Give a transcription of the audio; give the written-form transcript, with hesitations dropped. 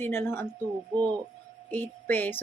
Na lang ang tubo. 8 pesos.